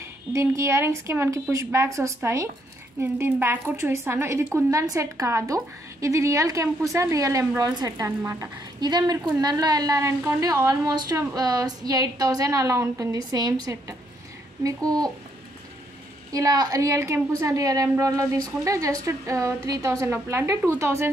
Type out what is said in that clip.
దీనికి ఇయర్ రింగ్స్కి మనకి push backs వస్తాయి. నేను దీని బ్యాక్ కూడా చూపిస్తాను. ఇది కుందన్ సెట్ కాదు, ఇది real కెంపుస్ and real emerald set అనమాట. ఇదే మీరు కుందన్లో వెళ్ళారనుకోండి ఆల్మోస్ట్ 8,000 అలా ఉంటుంది సేమ్ సెట్. మీకు ఇలా రియల్ కెంపుస్ అండ్ రియల్ ఎమ్రాల్డ్లో తీసుకుంటే జస్ట్ 3,000 లోపల, అంటే 2,000.